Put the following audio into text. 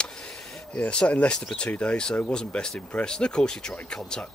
Yeah, sat in Leicester for 2 days, so wasn't best impressed. And of course you try and contact